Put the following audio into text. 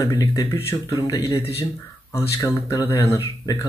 Birlikte birçok durumda iletişim alışkanlıklara dayanır ve.